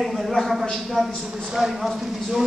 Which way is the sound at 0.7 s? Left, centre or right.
Centre.